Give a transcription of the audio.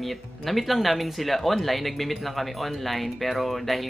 Na-meet lang namin sila online, nagmi-meet lang kami online, pero dahil